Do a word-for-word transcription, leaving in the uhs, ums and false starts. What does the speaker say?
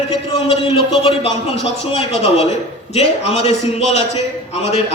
ক্ষেত্রেও আমরা যদি লক্ষ্য করি, বামফ্রন্ট সবসময় কথা বলে যে আমাদের সিম্বল আছে, আমাদের।